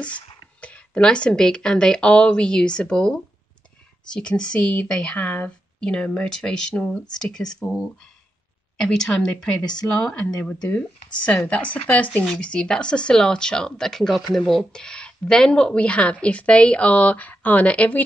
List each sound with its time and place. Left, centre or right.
0.0 s a woman's voice: centre